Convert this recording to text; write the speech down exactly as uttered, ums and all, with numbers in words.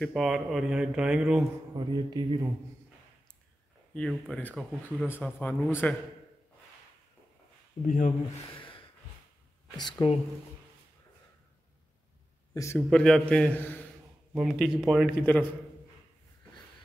पार और यहाँ drawing room और ये टीवी रूम। ये ऊपर इसका खूबसूरत सा फानूस है। अभी हम इसको इससे ऊपर जाते हैं ममटी की पॉइंट की तरफ।